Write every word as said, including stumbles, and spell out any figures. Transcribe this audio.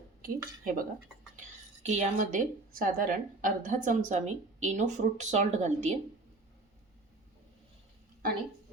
की हे बघा की यामध्ये साधारण अर्धा चमचा मी Eno fruit salt घालते आणि.